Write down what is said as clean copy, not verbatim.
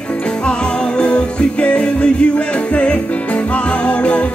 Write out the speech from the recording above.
R-O-C-K in the USA. R-O.